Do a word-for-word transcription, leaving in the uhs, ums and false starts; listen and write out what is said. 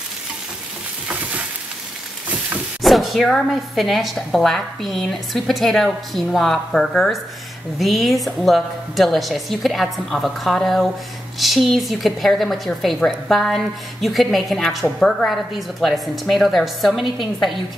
So here are my finished black bean, sweet potato, quinoa burgers. These look delicious. You could add some avocado, cheese. You could pair them with your favorite bun. You could make an actual burger out of these with lettuce and tomato. There are so many things that you can